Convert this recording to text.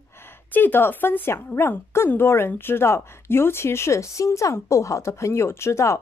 记得分享，让更多人知道，尤其是心脏不好的朋友知道。